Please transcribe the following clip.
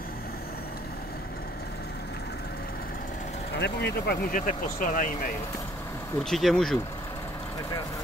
A nebo mě to pak můžete poslat na e-mail. Určitě můžu.